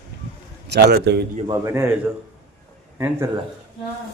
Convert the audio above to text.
ચાલો તો વિડીયોમાં બને રહેજો. હે ને તરલા?